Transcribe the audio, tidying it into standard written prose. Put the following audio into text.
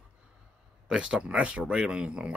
They stop masturbating and